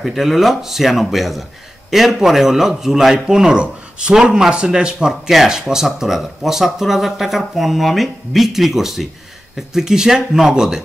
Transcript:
Capital হলো 96,000। এরপরে হলো July 15, sold merchandise for cash 75,000। 75,000 টাকার পণ্য আমি বিক্রি করছি কিসে? নগদে।